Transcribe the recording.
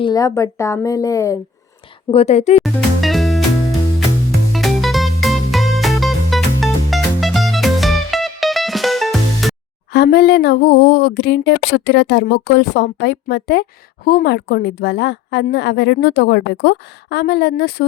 But ಆಮೇಲೆ ಗೊತ್ತಾಯಿತು. ಆಮೇಲೆ ನಾವು green tape ಸುತ್ತಿರೋ thermocol form pipe ಮತ್ತು ಹೂ ಮಾಡ್ಕೊಂಡಿದ್ವಲ್ಲ, ಅದನ್ನ ಅವೆರಡನ್ನೂ ತೊಗೊಳ್ಬೇಕು. ಆಮೇಲೆ ಅದನ್ನ.